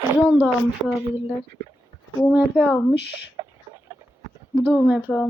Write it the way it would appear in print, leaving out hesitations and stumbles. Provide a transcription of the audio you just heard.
Bizon da almış olabilirler. UMP almış. Bu da UMP almış.